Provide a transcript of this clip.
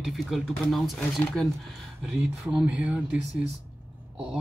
Difficult to pronounce, as you can read from here. This is.